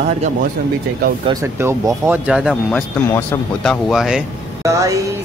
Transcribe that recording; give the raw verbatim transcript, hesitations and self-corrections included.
बाहर का मौसम भी चेकआउट कर सकते हो, बहुत ज़्यादा मस्त मौसम होता हुआ है। गाइस।